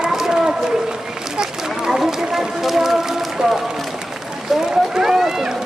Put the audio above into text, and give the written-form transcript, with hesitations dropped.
商事、小豆島信用金庫、弁護士法人。